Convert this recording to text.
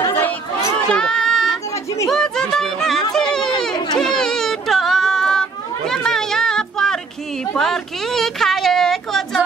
बुझ्दैन छिटो माया पर्खी पर्खी खाएको।